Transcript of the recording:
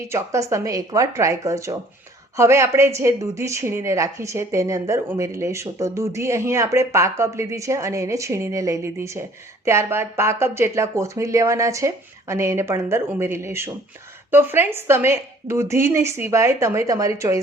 ચોક્કસ તમે એકવાર ટ્રાય કરજો. હવે આપણે જે દૂધી છીણીને રાખી છે તેને અંદર ઉમેરી લઈશું. તો દૂધી અહીંયા આપણે 1/4 કપ લીધી છે અને એને છીણીને લઈ લીધી છે. ત્યારબાદ 1/4 કપ જેટલા કોથમીર લેવાના છે અને એને પણ અંદર ઉમેરી લઈશું. તો ફ્રેન્ડ્સ, તમે દૂધીની સિવાય તમે તમારી ચોઈસ.